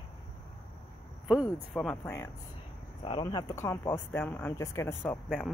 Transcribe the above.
foods for my plants. So I don't have to compost them. I'm just gonna soak them.